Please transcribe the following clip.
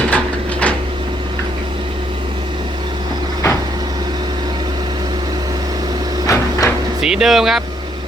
สีเดิมครับ